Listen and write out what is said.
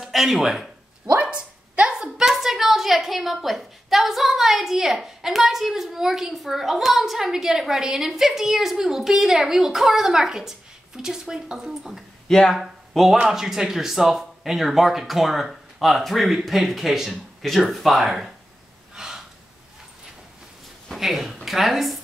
Anyway. What? That's the best technology I came up with. That was all my idea. And my team has been working for a long time to get it ready. And in 50 years, we will be there. We will corner the market. If we just wait a little longer. Yeah, well, why don't you take yourself and your market corner on a 3-week paid vacation? Because you're fired. Hey, can I at least